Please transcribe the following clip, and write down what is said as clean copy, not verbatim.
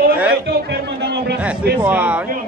Então eu quero mandar um abraço especial.